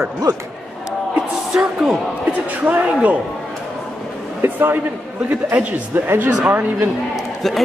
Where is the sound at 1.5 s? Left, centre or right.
Centre.